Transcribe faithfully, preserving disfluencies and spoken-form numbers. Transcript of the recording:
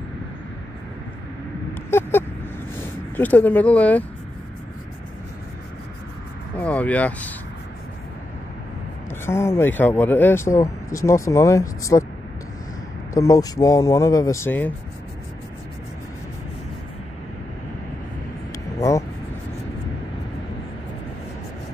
Just in the middle there. Oh yes. I can't make out what it is though. There's nothing on it. It's like the most worn one I've ever seen. Well.